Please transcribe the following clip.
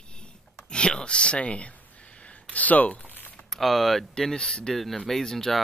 You know what I'm saying? So, Dennis did an amazing job.